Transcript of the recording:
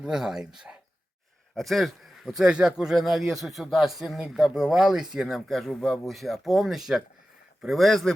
Двигаємося. А оце ж як уже навісу сюди стінник добивали сіном, кажу бабуся, а помниш, як привезли.